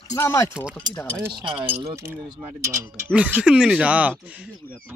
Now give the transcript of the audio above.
না মাই তো অত কি টাকা লাগে? নতুন জিনিস মাটির দরকার। নতুন জিনিস, হ্যাঁ।